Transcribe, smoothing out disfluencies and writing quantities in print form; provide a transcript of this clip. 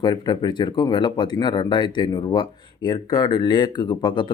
Square ஃபீட்டாக பிரிச்சிருக்கோம். விலை பார்த்தீங்கன்னா 2500 ரூபா. ஏற்காடு லேக்குக்கு பக்கத்தில்.